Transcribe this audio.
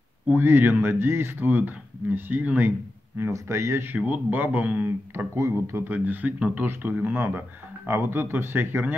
Уверенно действует, сильный, настоящий. Вот бабам такой вот это действительно то, что им надо. А вот эта вся херня.